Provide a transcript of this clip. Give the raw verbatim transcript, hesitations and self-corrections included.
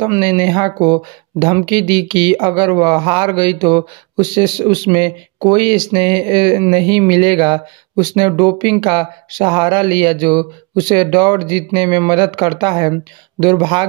ने नेहा को धमकी दी कि अगर वह हार गई तो उससे उसमें कोई स्नेह नहीं मिलेगा। उसने डोपिंग का सहारा लिया जो उसे दौड़ जीतने में मदद करता है। दुर्भाग्य।